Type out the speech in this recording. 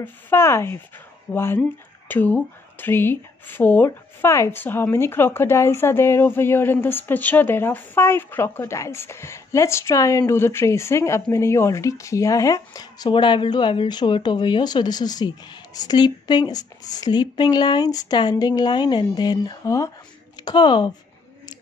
5. 1, 2, 3, 4, 5. So how many crocodiles are there over here in this picture? There are 5 crocodiles. Let's try and do the tracing. अब मैंने ये already किया है. So what I will do, I will show it over here. So this is, see, sleeping line, standing line, and then a curve.